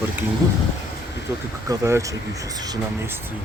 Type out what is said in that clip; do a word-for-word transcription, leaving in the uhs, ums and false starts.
Parkingu. I to tylko kawałeczek, już jesteście na miejscu.